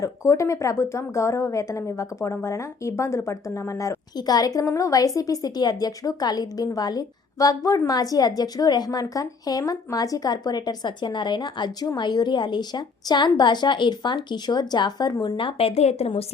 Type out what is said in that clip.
కూటమి ప్రభుత్వం గౌరవ వేతనం ఇవ్వకపోవడం వలన ఇబ్బందులు పడుతున్నామన్నారు. ఈ కార్యక్రమంలో వైసీపీ సిటీ అధ్యక్షుడు ఖలీద్ బిన్ వాలిద్, వక్ఫ్ బోర్డు మాజీ అధ్యక్షుడు రెహమాన్ ఖాన్, హేమంత్, మాజీ కార్పొరేటర్ సత్యనారాయణ, అజ్జు, మయూరి, అలీషా, చాంద్ బాషా, ఇర్ఫాన్, కిషోర్, జాఫర్, మున్నా పెద్ద ఎత్తున ముస్లిం.